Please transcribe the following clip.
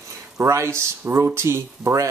Rice, roti, bread.